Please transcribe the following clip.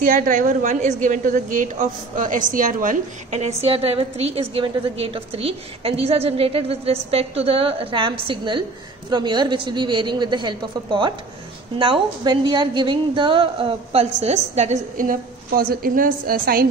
SCR driver 1 is given to the gate of SCR1, and SCR driver 3 is given to the gate of 3, and these are generated with respect to the ramp signal from here, which will be varying with the help of a pot. Now when we are giving the pulses, that is in a sine